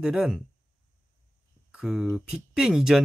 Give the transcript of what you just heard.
들은 그 빅뱅 이전에.